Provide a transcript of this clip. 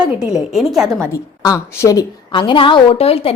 കിട്ടിയില്ലേ, എനിക്കത് മതി. ആ ശരി. അങ്ങനെ ആ ഓട്ടോയിൽ തന്നെ.